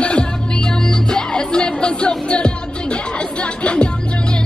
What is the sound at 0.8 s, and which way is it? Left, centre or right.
Music, left.